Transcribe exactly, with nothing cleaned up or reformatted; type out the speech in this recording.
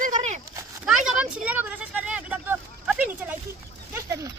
कर रहे हैं गाइस, अब हम छिलने का प्रोसेस कर रहे हैं। अभी तक तो अभी नीचे लाई थी, देख।